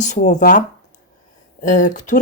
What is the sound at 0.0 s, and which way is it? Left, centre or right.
Speech, left.